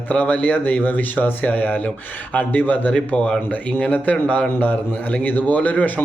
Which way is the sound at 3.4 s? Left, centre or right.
Left.